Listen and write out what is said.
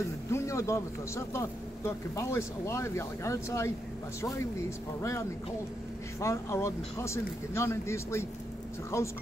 Dunya David Tosefta, Kibalis Alai V'Alagartzai, Basrai Lis Parea Mikol Shfar Arad Mechasim Mikinyanin Disli Tzechos.